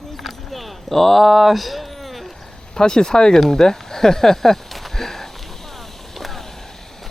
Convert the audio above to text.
아, 씨. 다시 사야겠는데?